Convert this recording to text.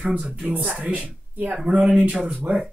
Becomes a dual station. Yeah. And we're not in each other's way.